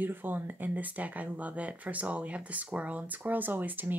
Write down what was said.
Beautiful in this deck. I love it. First of all, we have the squirrel, and squirrels always to me